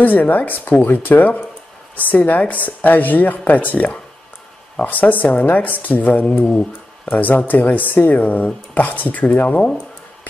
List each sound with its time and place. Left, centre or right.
0.0 s a woman's voice: left
6.4 s speech: centre
7.1 s a woman's voice: left